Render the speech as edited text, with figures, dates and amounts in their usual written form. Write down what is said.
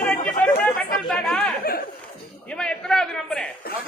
ரெண்டு பேருமே மெண்டல் தானா? இவன் எத்தனாவது நம்பரு?